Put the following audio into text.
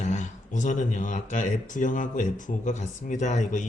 우선은요, 아까 F0하고 F5가 같습니다. 이거.